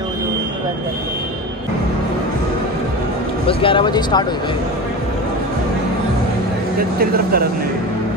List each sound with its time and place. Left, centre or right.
3.4 s speech: centre
6.8 s speech: right